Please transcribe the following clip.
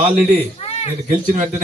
Already నేను గెలిచిన వెంటనే.